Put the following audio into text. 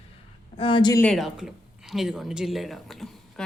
జిల్లేడాకులు, ఇదిగోండి జిల్లేడాకులు.